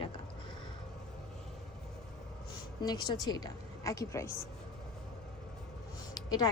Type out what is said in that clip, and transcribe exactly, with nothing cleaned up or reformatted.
টাকা। নেক্সট আছে এটা, একই প্রাইস। এটা।